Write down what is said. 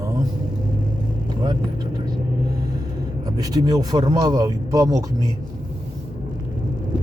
No. Ładnie to tak. Abyś ty mnie uformował i pomógł mi.